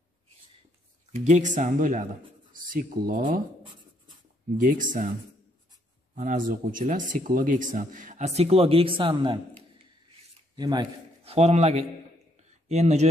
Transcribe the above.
Geksan bo'ladi. Siklogeksan. Mana, aziz o'quvchilar, siklogeksan. Siklogeksanni demak formulaga n.